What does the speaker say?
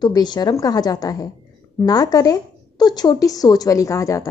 तो बेशर्म कहा जाता है, ना करे तो छोटी सोच वाली कहा जाता।